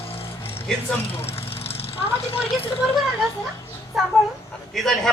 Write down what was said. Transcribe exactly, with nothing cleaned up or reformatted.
घेन समजून. मामाची पोरगी असती तर बरोबर आणलं असतं ना सांभाळून. आता ते झाले ह्या.